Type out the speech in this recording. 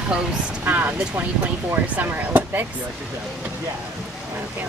Host the 2024 Summer Olympics. Okay.